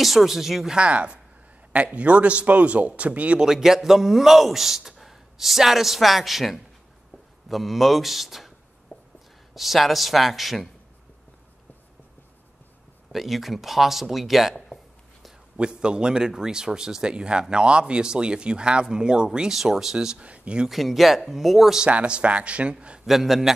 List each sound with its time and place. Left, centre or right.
0.0 s a man's voice: centre
0.7 s a man's voice: right
3.4 s a man's voice: centre
8.9 s a sound: left
9.6 s a man's voice: centre
13.1 s a man's voice: centre
15.5 s a man's voice: centre
20.2 s speech: right
20.6 s a man's voice: centre
21.8 s a man's voice: right
23.0 s a man's voice: centre